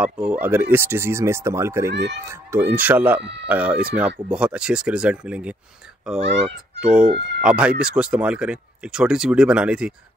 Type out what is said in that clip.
आप अगर इस डिज़ीज़ में इस्तेमाल करेंगे तो इंशाल्लाह इसमें आपको बहुत अच्छे इसके रिज़ल्ट मिलेंगे। तो आप भाई भी इसको इस्तेमाल करें। एक छोटी सी वीडियो बनानी थी।